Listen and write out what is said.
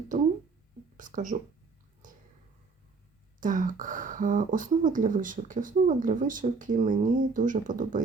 Тому скажу. Так, основа для вишивки. Основа для вишивки мені дуже подобається.